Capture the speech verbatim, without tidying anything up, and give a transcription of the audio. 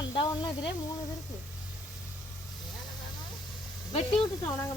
இந்த ஒன்று இதுலேயே மூணு இது இருக்கு. வெட்டி விட்டுட்டோம் நாங்கள்.